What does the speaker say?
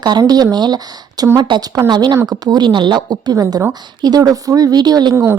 கரண்டியை மேலே சும்மா டச் பண்ணாவே நமக்கு பூரி நல்லா உப்பி வந்துடும். இதோட full video link.